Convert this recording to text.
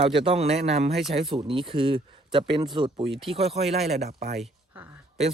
เราจะต้องแนะนำให้ใช้สูตรนี้คือ จะเป็นสูตรปุ๋ยที่ค่อยๆ ไล่ระดับไป ค่ะ เป็น